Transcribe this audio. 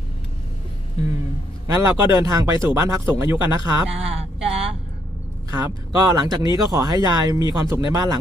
งั้นเราก็เดินทางไปสู่บ้านพักสูงอายุกันนะครับ จ้าจ้า ครับ ก็หลังจากนี้ก็ขอให้ยายมีความสุขในบ้านหลัง